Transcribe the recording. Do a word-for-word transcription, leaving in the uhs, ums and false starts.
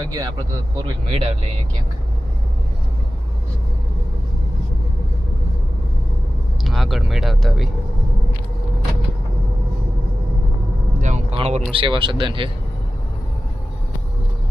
ગયા આપણે તો ફોર વ્હીલ મળ્યા એટલે અહીંયા ક્યાંક આગળ મેળવતા આવી જ્યાં ભાણવડનું સેવા સદન છે.